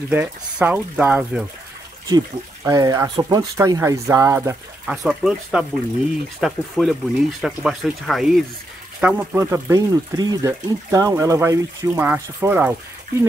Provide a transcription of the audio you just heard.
Estiver saudável. Tipo, a sua planta está enraizada, a sua planta está bonita, está com folha bonita, está com bastante raízes, está uma planta bem nutrida, então ela vai emitir uma haste floral. E